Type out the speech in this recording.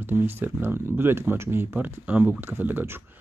ሚኒስቴር ምናምን ብዙ አይጠቅማችሁም። ይሄ part አንብቡት ከፈለጋችሁ።